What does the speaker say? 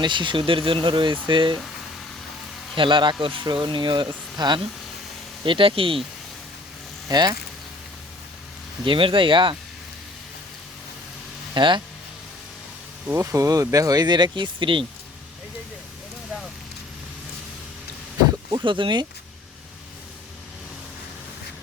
শিশুদের জন্য রয়েছে খেলার আকর্ষণীয় স্থান। এটা কি? হ্যাঁ, গেমের জায়গা। হ্যাঁ, ওহো, দেখো এই যে এটা কি স্প্রিং। উঠো তুমি।